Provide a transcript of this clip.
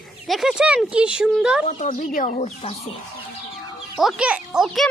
দেখেছেন কি সুন্দর? কত ভিডিও করতেছে। ওকে ওকে।